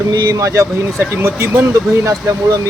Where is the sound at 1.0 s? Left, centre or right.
Right.